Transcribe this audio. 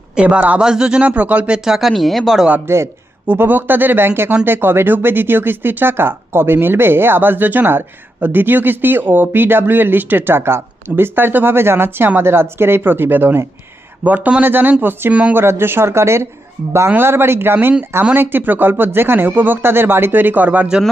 এবার আবাস যোজনা প্রকল্পের টাকা নিয়ে বড় আপডেট। উপভোক্তাদের ব্যাংক অ্যাকাউন্টে কবে ঢুকবে দ্বিতীয় কিস্তির টাকা, কবে মিলবে আবাস যোজনার দ্বিতীয় কিস্তি ও পিডাব্লিউএল লিস্টের টাকা, বিস্তারিতভাবে জানাচ্ছি আমাদের আজকের এই প্রতিবেদনে। বর্তমানে জানেন, পশ্চিমবঙ্গ রাজ্য সরকারের বাংলার বাড়ি গ্রামীণ এমন একটি প্রকল্প যেখানে উপভোক্তাদের বাড়ি তৈরি করবার জন্য।